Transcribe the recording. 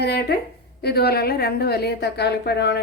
അതിനായിട്ട് ഇതുപോലെയുള്ള 2 വലിയ തക്കാളിപ്പഴമാണ്.